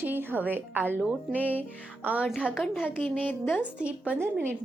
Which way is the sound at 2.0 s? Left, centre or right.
Right.